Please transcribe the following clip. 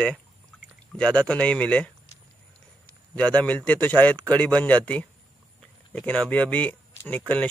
ज़्यादा तो नहीं मिले, ज़्यादा मिलते तो शायद कड़ी बन जाती, लेकिन अभी अभी निकलने।